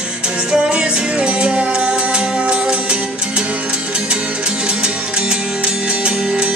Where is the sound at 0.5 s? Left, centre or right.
Right.